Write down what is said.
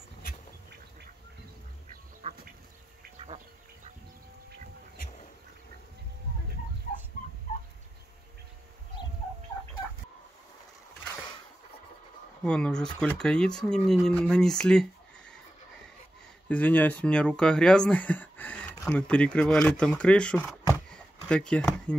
Вон уже сколько яиц они мне нанесли. Извиняюсь, у меня рука грязная. Мы перекрывали там крышу. Так я